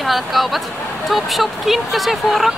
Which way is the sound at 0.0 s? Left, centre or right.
Centre.